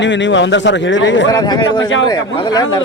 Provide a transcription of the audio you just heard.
ನೀವು 1,500 ಹೇಳಿರಿ. ಮೊದಲ.